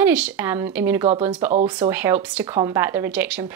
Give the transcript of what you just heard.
Immunoglobulins, but also helps to combat the rejection.